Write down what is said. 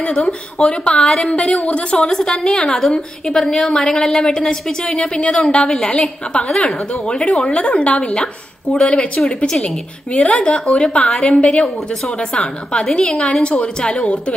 പറയുന്നതും ഒരു പാരമ്പര്യ ഊർജ്ജ സ്രോതസ് തന്നെയാണ്. അതും ഈ പറഞ്ഞ മരങ്ങളെല്ലാം വെട്ടി നശിപ്പിച്ചു കഴിഞ്ഞാൽ പിന്നെ അത് ഉണ്ടാവില്ല അല്ലെ. അപ്പൊ അതാണ്, അത് ഓൾറെഡി ഉള്ളത് ഉണ്ടാവില്ല കൂടുതൽ വെച്ച് പിടിപ്പിച്ചില്ലെങ്കിൽ. വിറക് ഒരു പാരമ്പര്യ ഊർജ്ജ സ്രോതസ്സാണ്. അപ്പൊ അതിനി എങ്ങാനും ചോദിച്ചാലും ഓർത്ത്.